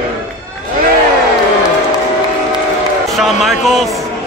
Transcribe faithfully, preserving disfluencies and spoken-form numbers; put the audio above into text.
Shawn Michaels.